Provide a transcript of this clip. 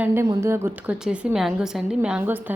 అంటే ముందుగా గుర్తుకొచ్చేసి మ్యాంగోస్ అండి. మ్యాంగోస్.